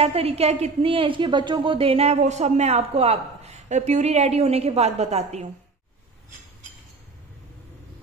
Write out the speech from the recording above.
तरीका है, कितनी एज के बच्चों को देना है, वो सब मैं आपको प्यूरी रेडी होने के बाद बताती हूँ।